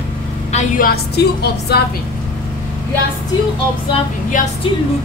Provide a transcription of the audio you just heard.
And you are still observing. You are still observing. You are still looking.